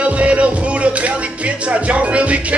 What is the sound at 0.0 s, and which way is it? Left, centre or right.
Music, right.